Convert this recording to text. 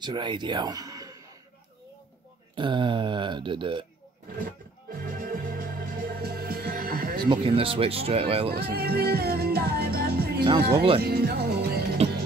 It's a radio. It's mucking the switch straight away. Look, listen. Sounds lovely.